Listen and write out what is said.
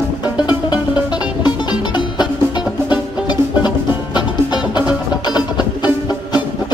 (no speech)